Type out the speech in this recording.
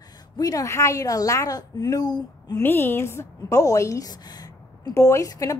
We done hired a lot of new men's boys. Boys finna.